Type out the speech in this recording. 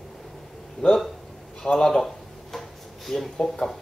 เลิฟพาราดอก เตรียมพบกับ